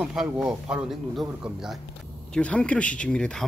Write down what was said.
팔고 바로 냉동 넣어버릴 겁니다. 지금 3kg씩 지금 이렇게 다.